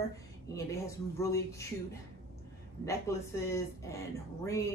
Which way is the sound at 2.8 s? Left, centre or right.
Centre.